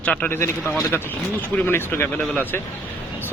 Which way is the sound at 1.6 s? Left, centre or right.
Left.